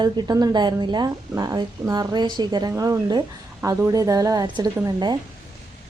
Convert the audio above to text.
അത് കിട്ടുന്നുണ്ടായിരുന്നില്ല. നിറയെ ശിഖരങ്ങളുണ്ട്, അതുകൂടി ഇതേപോലെ വരച്ചെടുക്കുന്നുണ്ട്.